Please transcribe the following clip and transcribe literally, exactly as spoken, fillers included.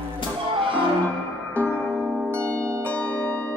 (no speech)